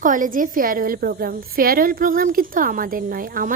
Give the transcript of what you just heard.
কলেজে farewell programme. Farewell programme কিন্তু আমাদের নয়, আমার।